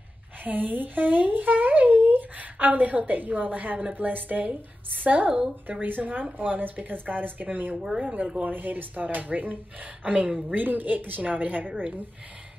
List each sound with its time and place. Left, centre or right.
0.4 s a woman's voice: right